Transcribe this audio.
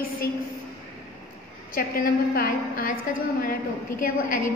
6 chapter number 5। आज का जो हमारा टॉपिक है वो।